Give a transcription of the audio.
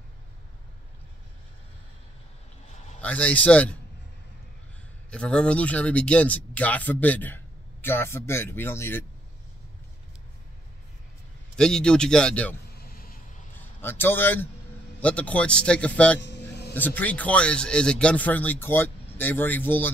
As I said, if a revolution ever begins, God forbid, God forbid, we don't need it. Then you do what you gotta do. Until then, let the courts take effect. The Supreme Court is a gun-friendly court. They've already ruled on